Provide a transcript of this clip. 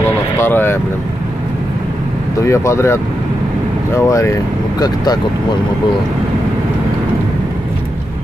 Она вторая, блин. Две подряд аварии. Ну как так вот можно было?